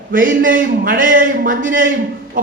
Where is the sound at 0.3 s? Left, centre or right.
Right.